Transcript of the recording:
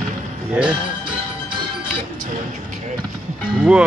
Yeah. 200K. Whoa.